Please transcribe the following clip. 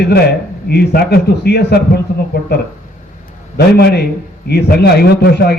ಇದ್ರೆ ಈ ಸಾಕಷ್ಟು CSR funds ಕೊಡ್ತಾರೆ. ದಯಮಾಡಿ ಈ ಸಂಘ 50 ವರ್ಷ ಆಗಿದೆ.